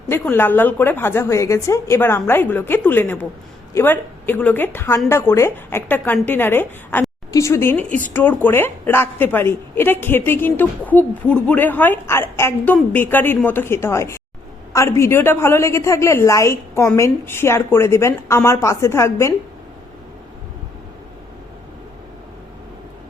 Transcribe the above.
দেখুন লাল লাল করে ভাজা হয়ে গেছে। এবার আমরা এগুলোকে তুলে নেব। এবার এগুলোকে ঠান্ডা করে একটা কন্টেনারে আমি কিছুদিন স্টোর করে রাখতে পারি। এটা খেতে কিন্তু খুব ভুরভুরে হয় আর একদম বেকারির মতো খেতে হয়। আর ভিডিওটা ভালো লেগে থাকলে like, comment, share করে দেবেন, আমার পাশে থাকবেন।